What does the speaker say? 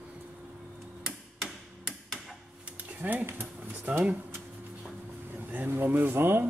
Okay, that one's done. And then we'll move on.